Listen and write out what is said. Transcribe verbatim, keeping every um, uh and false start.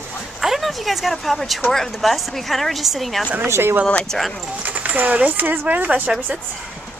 I don't know if you guys got a proper tour of the bus. We kind of were just sitting down, so I'm gonna show you while the lights are on. So this is where the bus driver sits.